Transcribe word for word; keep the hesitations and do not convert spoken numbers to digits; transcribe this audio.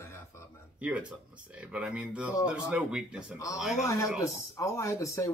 A half up, man. You had something to say, but I mean, the, there's Well, uh, no weakness in the lineup at All I had all. to all I had to say.